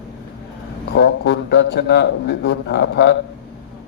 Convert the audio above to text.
ของคุณรัชนะวิรุณหาพัฒน์